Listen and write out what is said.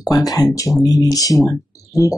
观看900新闻。中国。